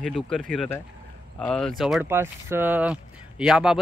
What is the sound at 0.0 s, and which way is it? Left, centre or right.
Speech, centre.